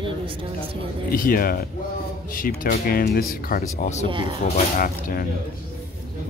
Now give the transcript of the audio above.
Stones together. Yeah. Sheep token. This card is also beautiful by Afton.